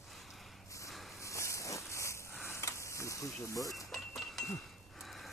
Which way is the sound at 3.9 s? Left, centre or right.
Centre.